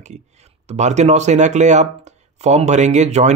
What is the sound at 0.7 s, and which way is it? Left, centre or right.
Speech, right.